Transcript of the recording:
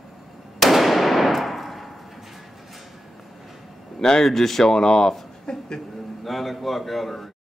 Now you're just showing off. 9 o'clock out.